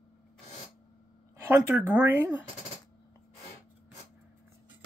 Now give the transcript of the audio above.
Hunter Greene.